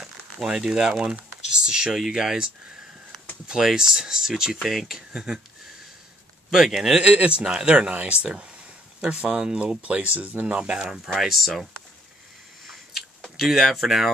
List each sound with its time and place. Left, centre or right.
0.0 s speech: centre
3.4 s speech: centre
6.5 s speech: centre
7.0 s speech: right
11.1 s speech: centre
13.4 s speech: centre